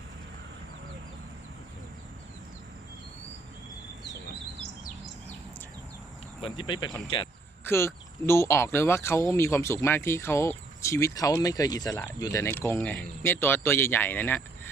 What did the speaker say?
เหมือนที่ไปขอนแก่น คือดูออกเลยว่าเขามีความสุขมากที่เขาชีวิตเขาไม่เคยอิสระอยู่แต่ในกรงไงเนี่ยตัวใหญ่ๆนะเนี่ย